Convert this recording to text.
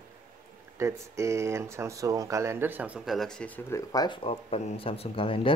Dates in Samsung Calendar, Samsung Galaxy Z Flip 5. Open Samsung Calendar.